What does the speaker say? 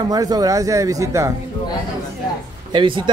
Almuerzo, gracias, Evicita. Evicita.